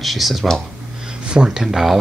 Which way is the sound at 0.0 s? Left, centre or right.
Centre.